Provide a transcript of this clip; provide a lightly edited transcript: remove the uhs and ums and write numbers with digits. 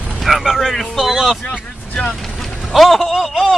I'm about ready to fall off. Jump, jump. Oh, oh, oh!